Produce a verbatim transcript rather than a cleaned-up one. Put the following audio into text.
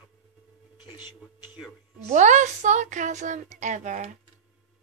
In case you were curious. Worst sarcasm ever.